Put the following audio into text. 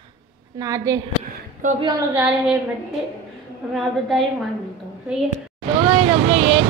नहाते। तो अभी हम लोग जा रहे हैं मस्जिद, तो मैं आप बताइए वहाँ मिलता हूँ, सही है। तो भाई हम लोग ये।